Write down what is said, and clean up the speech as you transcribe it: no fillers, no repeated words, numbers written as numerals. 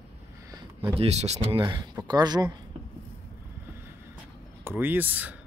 Надіюсь, основне покажу. Круїз.